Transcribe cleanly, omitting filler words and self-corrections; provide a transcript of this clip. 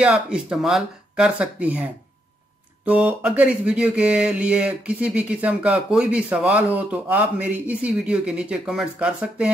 आप इस्तेमाल कर सकती हैं। तो अगर इस वीडियो के लिए किसी भी किस्म का कोई भी सवाल हो तो आप मेरी इसी वीडियो के नीचे कमेंट्स कर सकते हैं।